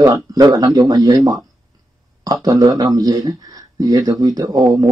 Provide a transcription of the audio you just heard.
លើកអាហ្នឹងយកមកនិយាយមកអត់ទៅលើកដល់និយាយណានិយាយទៅវីដេអូ។